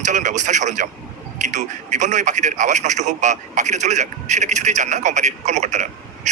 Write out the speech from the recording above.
সঞ্চালন ব্যবস্থার সরঞ্জাম। কিন্তু বিপন্ন এই পাখিদের আবাস নষ্ট হোক বা পাখিরা চলে যাক, সেটা কিছুতেই চান না কোম্পানির কর্মকর্তারা।